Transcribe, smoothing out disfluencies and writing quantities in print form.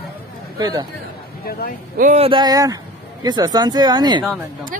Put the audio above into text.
खोइ त? ओ दा यार, के छ, सन्चै हो अनि?